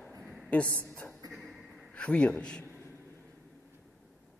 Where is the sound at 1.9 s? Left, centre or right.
Left.